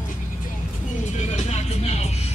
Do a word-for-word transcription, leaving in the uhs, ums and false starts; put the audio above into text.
Boom, then I knock 'em out.